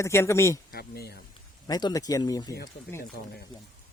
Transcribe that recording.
ตะเคียนก็มี ครับนี่ครับ ในต้นตะเคียนมี นี่ครับต้นตะเคียนทองนี่ครับ